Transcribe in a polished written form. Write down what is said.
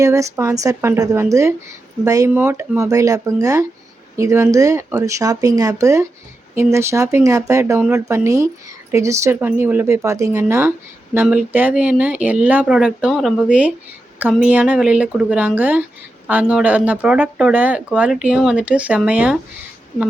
வீடியோவை ஸ்பான்சர் பண்ணுறது வந்து பைமோட் மொபைல் ஆப்புங்க. இது வந்து ஒரு ஷாப்பிங் ஆப்பு. இந்த ஷாப்பிங் ஆப்பை டவுன்லோட் பண்ணி ரெஜிஸ்டர் பண்ணி உள்ளே போய் பார்த்தீங்கன்னா நம்மளுக்கு தேவையான எல்லா ப்ராடக்ட்டும் ரொம்பவே கம்மியான விலையில கொடுக்குறாங்க. அந்த ப்ராடக்டோட குவாலிட்டியும் வந்துட்டு செம்மையாக.